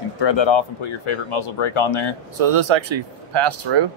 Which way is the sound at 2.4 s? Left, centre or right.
Right.